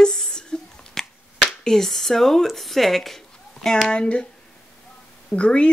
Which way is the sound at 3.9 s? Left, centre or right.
Left.